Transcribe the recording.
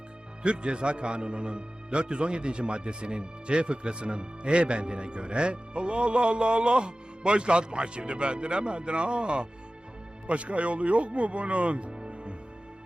Türk Ceza Kanunu'nun 417. maddesinin C fıkrasının E bendine göre... Allah Allah Allah Allah. Başlatma şimdi bendine bendine ha. Başka yolu yok mu bunun?